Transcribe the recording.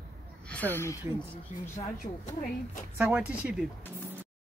Usara ne20. Zvinhu zvacho. Alright. Saka wati chii, baby?